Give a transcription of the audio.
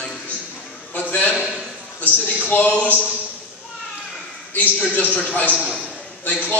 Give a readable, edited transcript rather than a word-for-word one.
90s. But then the city closed Eastern District High School. They closed.